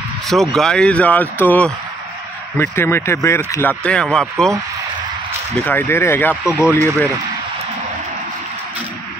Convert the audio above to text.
So guys आज तो मीठे मीठे बेर खिलाते हैं हम आपको। दिखाई दे रहे हैं क्या आपको गोल ये बेर?